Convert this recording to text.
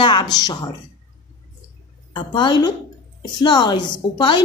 بالشهر. A pilot flies. و pilot.